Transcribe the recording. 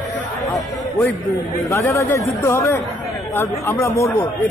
ওই রাজা রাজায় যুদ্ধ হবে আর আমরা মরবো।